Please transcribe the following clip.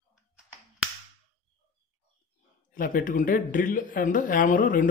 ఇలా పెట్టుకుంటే drill and hammer రెండు.